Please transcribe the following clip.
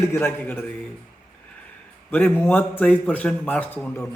ಗಿರಾಕಿಗಳು ರೀ. ಬರೀ 35% ಮಾರ್ಕ್ಸ್ ತೊಗೊಂಡವ್ರು.